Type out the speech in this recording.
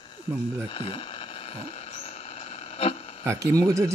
Mangzaki. Kimu.